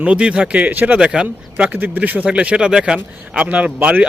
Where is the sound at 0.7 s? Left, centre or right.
Right.